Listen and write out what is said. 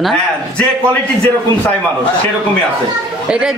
না? হ্যাঁ, যে কোয়ালিটি যেরকম চাই মানুষ সেরকমই আছে। এটা।